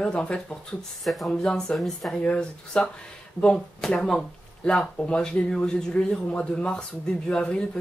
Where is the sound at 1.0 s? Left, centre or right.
Centre.